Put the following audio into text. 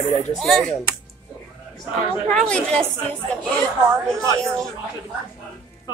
They just made them. I'll probably just use the barbecue.